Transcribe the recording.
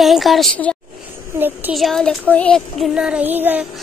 यहीं का देखती जाओ, देखो एक जुन्ना रही गया।